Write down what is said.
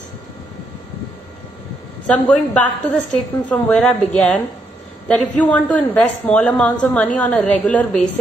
So I'm going back to the statement from where I began, that if you want to invest small amounts of money on a regular basis,